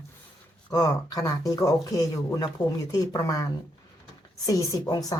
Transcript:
ก็ขนาดนี้ก็โอเคอยู่อุณหภูมิอยู่ที่ประมาณ 40 องศา